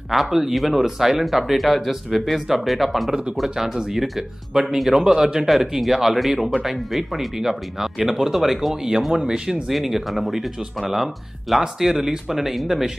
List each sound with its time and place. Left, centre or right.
0.1 s speech: centre
3.4 s speech: centre
5.5 s speech: centre
9.7 s speech: centre